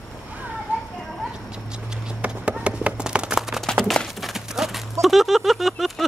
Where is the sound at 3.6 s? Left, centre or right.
Centre.